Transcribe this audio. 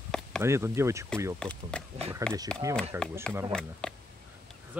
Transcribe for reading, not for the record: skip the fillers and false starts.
Да нет, он девочек увидел просто, проходящих мимо, как бы, все нормально.